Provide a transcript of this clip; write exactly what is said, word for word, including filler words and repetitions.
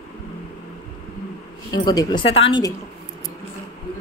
इनको देख लो, शैतानी देखो।